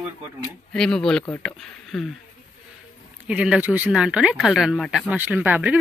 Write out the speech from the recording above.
Removable coat. ఇది ఇందాక చూసిన దాంట్లోనే కలర్ అనమాట. Muslin fabric.